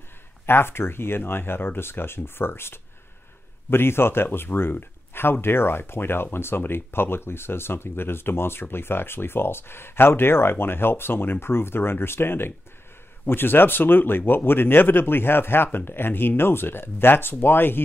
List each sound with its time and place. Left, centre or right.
0.5 s speech: left